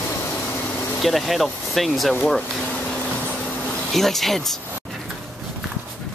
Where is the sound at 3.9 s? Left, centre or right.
Centre.